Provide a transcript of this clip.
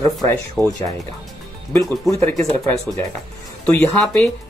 Refresh हो जाएगा, बिल्कुल पूरी तरीके से रिफ्रेश हो जाएगा। तो यहाँ पे